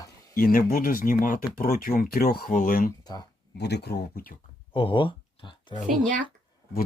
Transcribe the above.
І не буду знімати протягом 3 хвилин. Так. Буде кровопотьок. Ого. Так. Синяк.